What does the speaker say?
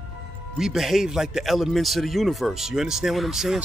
We behave like the elements of the universe. You understand what I'm saying?